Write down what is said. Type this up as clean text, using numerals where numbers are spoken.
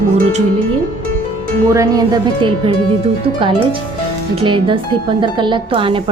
બોરો જોઈ લઈએ. બોરાની અંદર મેં તેલ ભેળવી દીધું હતું કાલે જ, એટલે 10થી 15 કલાક તો આને પણ.